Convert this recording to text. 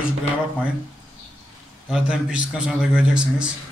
Gözüktüğüne bakmayın. Zaten piştikten sonra da göreceksiniz.